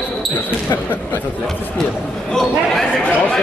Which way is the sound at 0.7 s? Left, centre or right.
Left.